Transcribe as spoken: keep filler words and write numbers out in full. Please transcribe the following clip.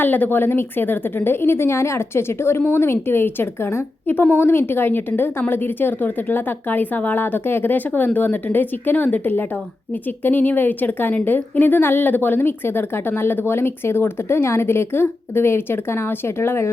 നല്ലതുപോലെ ഒന്ന് മിക്സ് ചെയ്തെടുത്തിട്ടുണ്ട്. ഇനി ഇത് ഞാൻ അടച്ചു വെച്ചിട്ട് ഒരു മൂന്ന് മിനിറ്റ് വേവിച്ചെടുക്കുകയാണ്. ഇപ്പോൾ മൂന്ന് മിനിറ്റ് കഴിഞ്ഞിട്ടുണ്ട്. നമ്മൾ ഇതിൽ ചേർത്ത് കൊടുത്തിട്ടുള്ള തക്കാളി, സവാള അതൊക്കെ ഏകദേശമൊക്കെ വെന്ത് വന്നിട്ടുണ്ട്. ചിക്കൻ വെന്തിട്ടില്ല കേട്ടോ. ഇനി ചിക്കൻ ഇനി വേവിച്ചെടുക്കാനുണ്ട്. ഇനി ഇത് നല്ലതുപോലെ ഒന്ന് മിക്സ് ചെയ്തെടുക്കാം കേട്ടോ. നല്ലതുപോലെ മിക്സ് ചെയ്ത് കൊടുത്തിട്ട് ഞാനിതിലേക്ക് ഇത് വേവിച്ചെടുക്കാൻ ആവശ്യമായിട്ടുള്ള വെള്ളം.